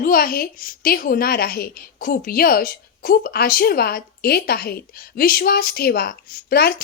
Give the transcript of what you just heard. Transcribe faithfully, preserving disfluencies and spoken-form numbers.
आहे ते होणार आहे. खूप यश, खूप आशीर्वाद येत आहेत. विश्वास ठेवा. प्रार्थना.